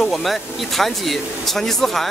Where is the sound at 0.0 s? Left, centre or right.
Centre.